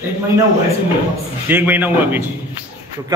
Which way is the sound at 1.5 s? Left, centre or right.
Centre.